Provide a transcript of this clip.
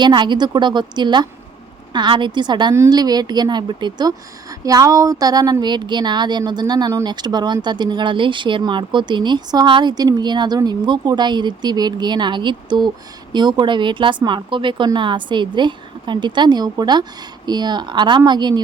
ಏನಾಗಿದ್ದು ಕೂಡ ಗೊತ್ತಿಲ್ಲ. ಆ ರೀತಿ suddenly weight gain ಆಗಿಬಿಟ್ಟಿತ್ತು. ಯಾವ ಥರ ನಾನು ವೇಟ್ ಗೇನ್ ಆದೆ ಅನ್ನೋದನ್ನು ನಾನು ನೆಕ್ಸ್ಟ್ ಬರುವಂಥ ದಿನಗಳಲ್ಲಿ ಶೇರ್ ಮಾಡ್ಕೋತೀನಿ. ಸೊ ಆ ರೀತಿ ನಿಮಗೇನಾದರೂ ನಿಮಗೂ ಕೂಡ ಈ ರೀತಿ ವೇಟ್ ಗೇನ್ ಆಗಿತ್ತು, ನೀವು ಕೂಡ ವೇಟ್ ಲಾಸ್ ಮಾಡ್ಕೋಬೇಕು ಅನ್ನೋ ಆಸೆ ಇದ್ದರೆ ಖಂಡಿತ ನೀವು ಕೂಡ ಆರಾಮಾಗಿ.